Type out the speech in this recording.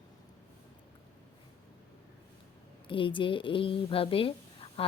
এই যে এইভাবে।